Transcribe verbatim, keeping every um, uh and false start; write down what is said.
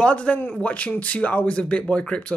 Rather than watching two hours of BitBoy Crypto,